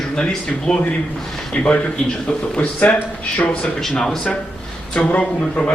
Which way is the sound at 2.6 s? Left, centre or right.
Left.